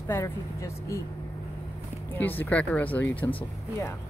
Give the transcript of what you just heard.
Better if you could just eat. You know. Use the cracker as a utensil. Yeah.